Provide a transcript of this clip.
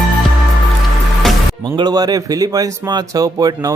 મંગળવારે ફિલિપાઇન્સમાં 6.9.